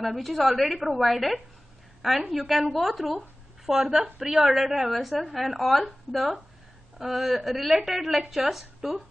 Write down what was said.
Which is already provided, and you can go through for the preorder traversal and all the related lectures to